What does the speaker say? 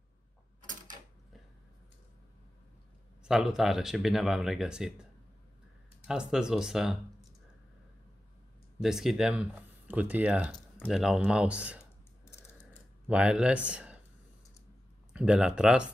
Salutare și bine v-am regăsit! Astăzi o să deschidem cutia de la un mouse wireless de la Trust.